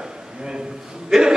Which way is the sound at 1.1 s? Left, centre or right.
Centre.